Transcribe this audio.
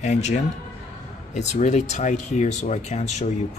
engine. It's really tight here, so I can't show you.